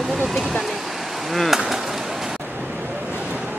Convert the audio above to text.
戻ってきたね。うん。